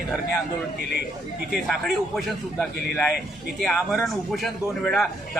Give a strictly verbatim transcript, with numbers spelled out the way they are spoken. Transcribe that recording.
धरणे आंदोलन केले, तिथे साखळी उपोषणसुद्धा केलेलं आहे. तिथे आमरण उपोषण दोन वेळा.